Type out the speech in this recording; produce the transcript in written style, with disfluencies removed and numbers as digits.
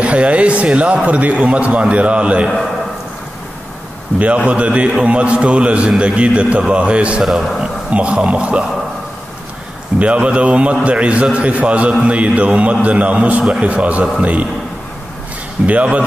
حیايي سیلاب پر دې امت باندې رالی، بیا خو د دې امت ټوله زندگی د تباهۍ سره مخامخ ده. بیا به د امت د عزت حفاظت نه وي، د امت د ناموس به حفاظت نه وي، بیا به.